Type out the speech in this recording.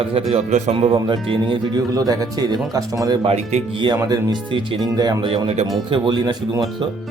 সাথে সাথে যতটা সম্ভব আমরা ট্রেনিংয়ের ভিডিওগুলো দেখাচ্ছি। এই দেখুন, কাস্টমারের বাড়িতে গিয়ে আমাদের মিস্ত্রি ট্রেনিং দেয়। আমরা যেমন এটা মুখে বলি না শুধুমাত্র।